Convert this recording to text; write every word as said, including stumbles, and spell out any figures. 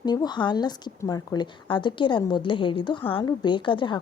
ನೀವು ಹಾಲನ್ನ ಸ್ಕಿಪ್ ಮಾಡ್ಕೊಳ್ಳಿ. ಅದಕ್ಕೆ ನಾನು ಮೊದಲೇ ಹೇಳಿದ್ದು, ಹಾಲು ಬೇಕಾದರೆ.